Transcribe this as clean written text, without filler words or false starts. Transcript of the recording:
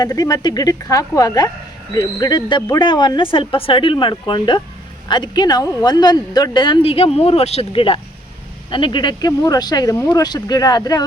ಅಂದರೆ ಮತ್ತು ಗಿಡಕ್ಕೆ ಹಾಕುವಾಗ ಗಿಡದ ಬುಡವನ್ನು ಸ್ವಲ್ಪ ಸಡಿಲ್ ಮಾಡಿಕೊಂಡು ಅದಕ್ಕೆ ನಾವು ಒಂದೊಂದು ದೊಡ್ಡ, ನಂದೀಗ 3 ವರ್ಷದ ಗಿಡ, ನನ್ನ ಗಿಡಕ್ಕೆ 3 ವರ್ಷ ಆಗಿದೆ. 3 ವರ್ಷದ ಗಿಡ ಆದರೆ.